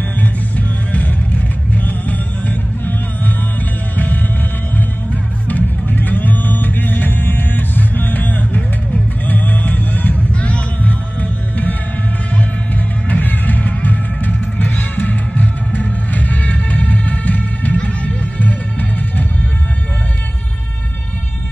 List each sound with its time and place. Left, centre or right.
0.9 s music: left
13.1 s music: left